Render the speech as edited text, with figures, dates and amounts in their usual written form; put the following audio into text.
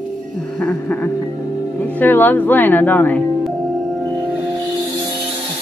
He sure loves Lena, don't he?